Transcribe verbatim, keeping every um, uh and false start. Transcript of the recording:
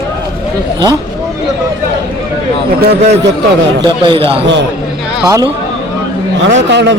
ఆ? డెబ్బై చెప్తాడు. డెబ్బై ఐదా? పాలు? అరవై కావడం.